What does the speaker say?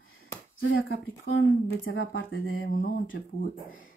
Zodia Capricorn, veți avea parte de un nou început.